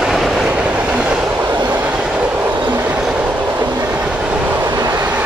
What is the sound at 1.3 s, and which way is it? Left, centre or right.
Train, right.